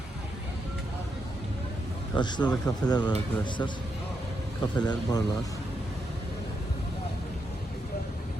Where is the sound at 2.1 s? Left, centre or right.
Centre.